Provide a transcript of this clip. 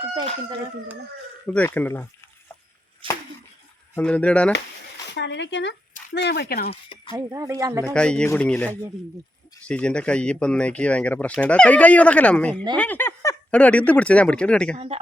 ഇത് വെക്കണ്ടല്ലോ. അന്നേരം എന്തിനിടാനാ? തലയിലേക്കാണ്. എന്നാ ഞാൻ വെക്കണോ? കൈ കുടുങ്ങിയില്ലേ? ഷിജിന്റെ കൈ ഇപ്പൊ ഇന്നേക്ക് ഭയങ്കര പ്രശ്നമായിട്ടാ. കൈ കൈ അതൊക്കെ അമ്മേ. അടി അടി, ഇത് പിടിച്ചാ ഞാൻ പിടിക്കാം, ഇത് അടിക്കാം.